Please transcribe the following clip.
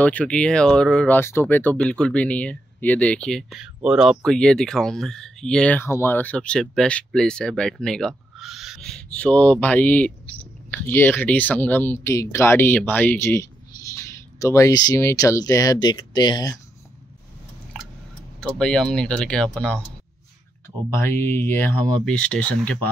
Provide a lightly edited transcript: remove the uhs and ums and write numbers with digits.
हो चुकी है और रास्तों पे तो बिल्कुल भी नहीं है, ये देखिए। और आपको ये दिखाऊं मैं, ये हमारा सबसे बेस्ट प्लेस है बैठने का। सो भाई ये खड़ी संगम की गाड़ी है भाई जी, तो भाई इसी में ही चलते हैं, देखते हैं। तो भाई हम निकल के अपना, तो भाई ये हम अभी स्टेशन के पास।